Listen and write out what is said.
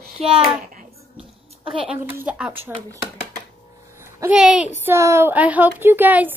Yeah. So, yeah, guys. Okay, I'm gonna do the outro over here. Okay, so I hope you guys